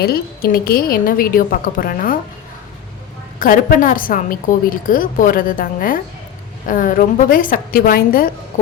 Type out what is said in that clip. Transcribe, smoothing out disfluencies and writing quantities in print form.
இன்றைக்கி என்ன வீடியோ பார்க்க போகிறோன்னா, கருப்பனார் சாமி கோவிலுக்கு போகிறது தாங்க. ரொம்பவே சக்தி வாய்ந்த.